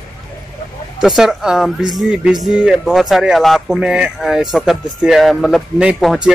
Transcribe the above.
तो सर, बिजली बहुत सारे इलाकों में इस वक्त मतलब नहीं पहुंची।